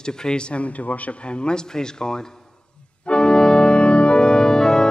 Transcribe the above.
To praise Him and to worship Him. Let's praise God.